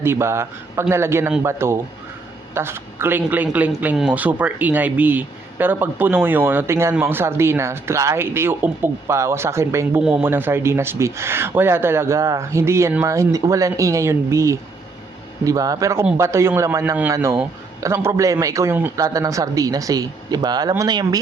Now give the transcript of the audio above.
Di ba? Pag nalagyan ng bato, tas kling, kling, kling, kling mo, super ingay, B. Pero pag puno yun, tingnan mo ang sardinas, kahit iumpog pa, wasakin pa yung bungo mo ng sardinas, B. Wala talaga. Hindi yan, walang ingay yun, B. Di ba? Pero kung bato yung laman ng ano, at ang problema, ikaw yung lata ng sardinas eh. Di ba? Alam mo na yan, B.